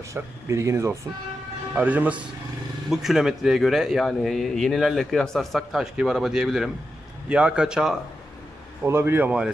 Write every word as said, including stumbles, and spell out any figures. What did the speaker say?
Bilginiz olsun. Aracımız bu kilometreye göre, yani yenilerle kıyaslarsak taş gibi araba diyebilirim. Yağ kaçağı olabiliyor maalesef.